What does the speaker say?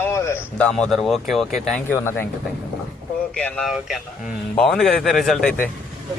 Damodar. Okay okay, thank you అన్న, thank you, thank you అన్న. Okay అన్న, okay అన్న. బాగుంది కదా అయితే రిజల్ట్ అయితే.